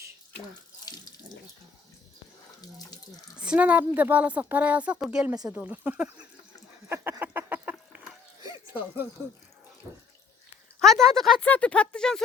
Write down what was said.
Sinan abim de bağlasak parayı alsak da o gelmese de olur. Hadi hadi kaç saattir patlıcan.